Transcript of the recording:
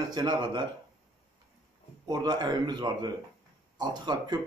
Sene kadar orada evimiz vardı. Altı kat kök.